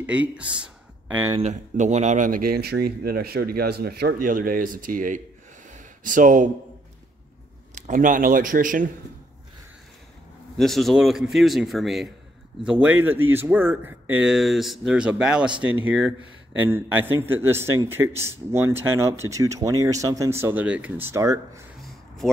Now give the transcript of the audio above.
T8s, and the one out on the gantry that I showed you guys in a short the other day is a T8. So I'm not an electrician. This is a little confusing for me. The way that these work is there's a ballast in here, and I think that this thing kicks 110 up to 220 or something so that it can start.